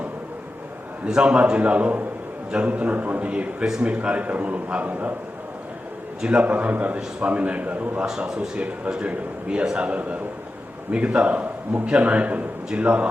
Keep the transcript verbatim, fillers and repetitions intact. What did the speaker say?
నిజామాబాద్ జిల్లాలో జరుగుతున్నటువంటి ఈ ప్రెస్ మీట్ కార్యక్రమంలో భాగంగా జిల్లా ప్రధాన కార్యదర్శి స్వామి నాయక్ గారు, రాష్ట్ర associate president BR Sagar గారు, మిగతా ముఖ్య నాయకులు జిల్లా.